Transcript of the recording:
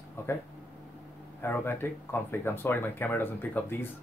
Okay, aromatic conflict. I'm sorry my camera doesn't pick up these.